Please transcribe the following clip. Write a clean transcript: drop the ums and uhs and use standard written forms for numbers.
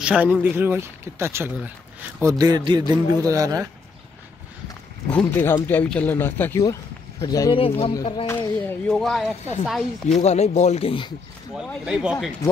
Shining दिख रही है भाई, कितना अच्छा लग रहा है। और धीरे धीरे दिन भी होता जा रहा है। घूमते घामते अभी चल रहे हैं नाश्ता की ओर, फिर जाएंगे। हम कर रहे हैं योगा एक्सरसाइज। योगा नहीं, बॉल के। नहीं, वॉकिंग।